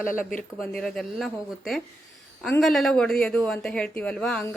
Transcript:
ಅಲ್ಲೆಲ್ಲ ಬಿರುಕು ಬಂದಿರೋದೆಲ್ಲ ಹೋಗುತ್ತೆ. ಅಂಗಲೆಲ್ಲ ಒಡೆಯೋದು ಅಂತ ಹೇಳ್ತೀವಲ್ವ.